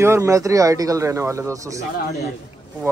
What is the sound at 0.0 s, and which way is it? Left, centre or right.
Speech, centre.